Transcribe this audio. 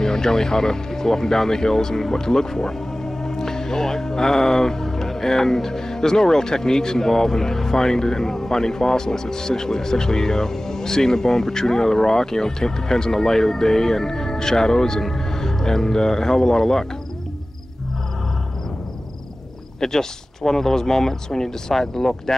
Generally how to go up and down the hills and what to look for. And there's no real techniques involved in finding fossils. It's essentially seeing the bone protruding out of the rock. It depends on the light of the day and the shadows and a hell of a lot of luck. It's just one of those moments when you decide to look down.